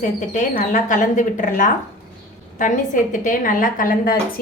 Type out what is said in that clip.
சேர்த்துட்டு நல்லா கலந்து விட்டுறலாம். தண்ணி சேர்த்துட்டு நல்லா கலந்தாச்சு.